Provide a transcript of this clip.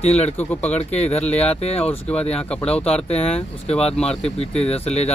तीन लड़कियों को पकड़ के इधर ले आते हैं और उसके बाद यहाँ कपड़ा उतारते हैं, उसके बाद मारते पीटते इधर से ले जाते।